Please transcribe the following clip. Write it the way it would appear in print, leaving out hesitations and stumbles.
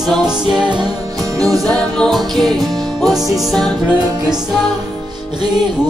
L'essentiel nous a manqué, aussi simple que ça, rire.